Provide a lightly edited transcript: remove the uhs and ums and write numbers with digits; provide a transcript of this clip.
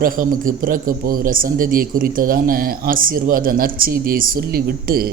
ஆபிரகாமுக்கு பிறக்க போகிற சந்ததியை குறித்ததான ஆசீர்வாத நற்செய்தியை சொல்லிவிட்டு.